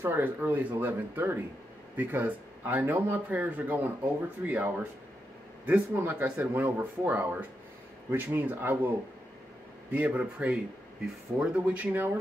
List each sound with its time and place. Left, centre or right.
0.0 s speech: right